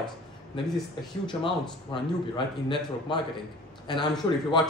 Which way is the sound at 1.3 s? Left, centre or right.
Centre.